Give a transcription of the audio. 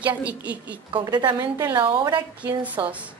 Y concretamente en la obra, ¿quién sos?